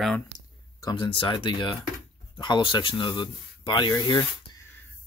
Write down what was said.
Comes inside the hollow section of the body right here.